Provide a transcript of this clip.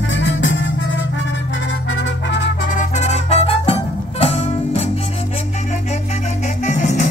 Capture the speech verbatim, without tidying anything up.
(no speech)